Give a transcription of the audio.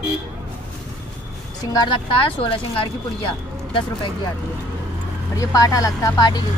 श्रृंगार लगता है, 16 श्रृंगार की पुड़िया 10 रुपए की आती है। और ये पाटा लगता है, पार्टी।